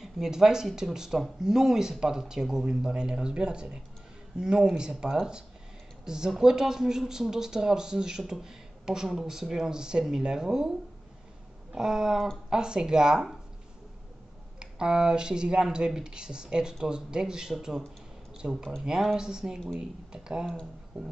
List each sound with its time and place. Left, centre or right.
0.0 s speech: centre
14.6 s speech: centre